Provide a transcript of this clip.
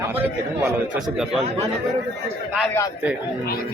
Market. వాళ్ళు వచ్చేసి గద్వాల జిల్లా. అయితే.